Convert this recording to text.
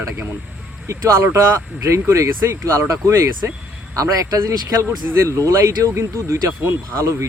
কেমন, একটু আলোটা ড্রেন করে গেছে, একটু আলোটা কমে গেছে। আমরা একটা জিনিস খেয়াল করছি যে লো লাইটেও কিন্তু দুইটা ফোন ভালো।